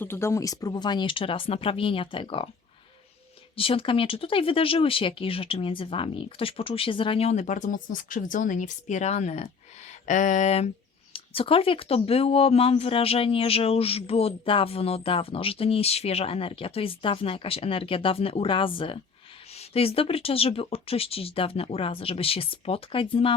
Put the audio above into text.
Do domu i spróbowanie jeszcze raz naprawienia tego. Dziesiątka mieczy. Tutaj wydarzyły się jakieś rzeczy między wami. Ktoś poczuł się zraniony, bardzo mocno skrzywdzony, niewspierany. Cokolwiek to było, mam wrażenie, że już było dawno, dawno, że to nie jest świeża energia, to jest dawna jakaś energia, dawne urazy. To jest dobry czas, żeby oczyścić dawne urazy, żeby się spotkać z mamą.